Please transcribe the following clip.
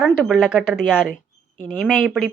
Current பில்லை கட்டுறது யாரு? இனிமே இப்படி.